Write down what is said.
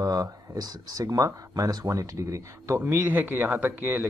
इस sigma -180 degree. तो उम्मीद है कि यहाँ तक के।